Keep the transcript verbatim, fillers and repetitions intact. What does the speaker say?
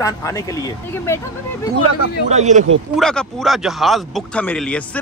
आने के लिए। लेकिन बैठा मैं फिर भी पूरा का पूरा, ये देखो, पूरा का पूरा जहाज बुक था मेरे लिए।